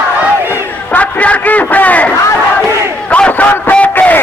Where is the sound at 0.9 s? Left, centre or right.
Left.